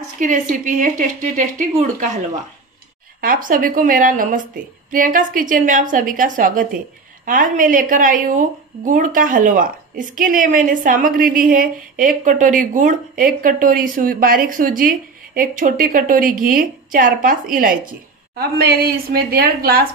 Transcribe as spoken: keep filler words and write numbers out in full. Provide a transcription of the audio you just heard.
आज की रेसिपी है टेस्टी टेस्टी गुड़ का हलवा। आप सभी को मेरा नमस्ते। प्रियंका किचन में आप सभी का स्वागत है। आज मैं लेकर आई हूँ गुड़ का हलवा। इसके लिए मैंने सामग्री ली है एक कटोरी गुड़, एक कटोरी सू, बारीक सूजी, एक छोटी कटोरी घी, चार पांच इलायची। अब मैंने इसमें डेढ़ ग्लास।